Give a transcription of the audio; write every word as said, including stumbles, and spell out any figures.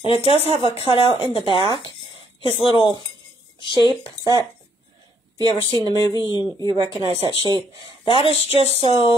And it does have a cutout in the back. His little shape that, if you ever seen the movie, you, you recognize that shape. That is just so